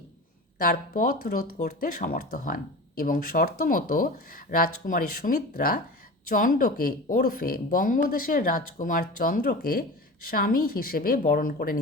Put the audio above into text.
তার পথ রোধ করতে সমর্থ হন এবং শর্তমতো রাজকুমারী সুমিত্রা চণ্ডকে ওরফে বঙ্গদেশের রাজকুমার চন্দ্রকে স্বামী হিসেবে বরণ করে।